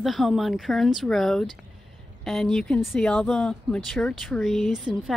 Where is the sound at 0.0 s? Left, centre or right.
Centre.